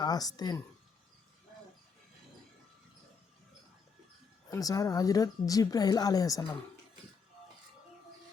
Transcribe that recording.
আসতেন? অ্যান্সার হজরত জিব্রাইল আলাইহিসসালাম।